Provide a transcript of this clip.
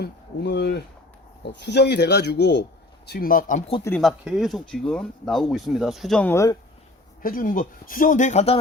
오늘 수정이 돼가지고 지금 막 암컷들이 막 계속 지금 나오고 있습니다. 수정을 해주는 거, 수정은 되게 간단한.